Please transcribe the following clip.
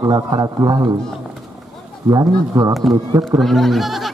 खड़ा किया है, यानी जो अगले चक्र में।